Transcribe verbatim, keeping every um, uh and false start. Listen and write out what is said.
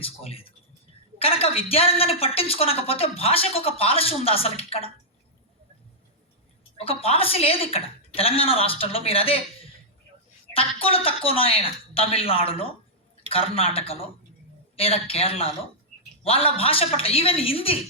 పట్టించుకోలేదు. కనుక విద్యారంగాన్ని పట్టించుకోనకపోతే భాషకు ఒక పాలసీ ఉందా అసలు? ఇక్కడ ఒక పాలసీ లేదు ఇక్కడ తెలంగాణ రాష్ట్రంలో. మీరు అదే తక్కువలో తక్కువనైనా తమిళనాడులో, కర్ణాటకలో లేదా కేరళలో వాళ్ళ భాష పట్ల, ఈవెన్ హిందీ.